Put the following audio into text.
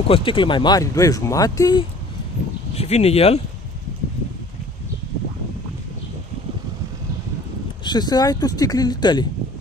Cu o sticlă mai mare, 2,5, și vine el și să ai tu sticlele tale.